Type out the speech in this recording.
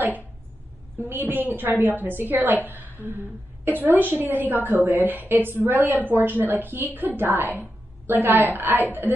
Like, me trying to be optimistic here, like, it's really shitty that he got COVID. It's really unfortunate. Like, he could die. Like,